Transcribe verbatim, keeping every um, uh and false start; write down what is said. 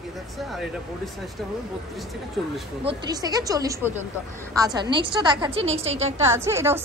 থাকছে। আর এটা বডি সাইজটা হবে বত্রিশ থেকে চল্লিশ পর্যন্ত। বত্রিশ থেকে চল্লিশ পর্যন্ত। আচ্ছা, নেক্সটটা দেখাচ্ছি। নেক্সট এইটা একটা আছে, এটাও।